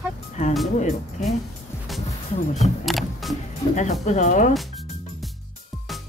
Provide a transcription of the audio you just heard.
반으로 이렇게 접어보시고요. 다 접고서.